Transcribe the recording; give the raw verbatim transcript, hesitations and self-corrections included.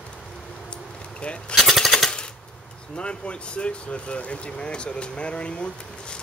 Okay. It's nine point six with an empty mag, so it doesn't matter anymore.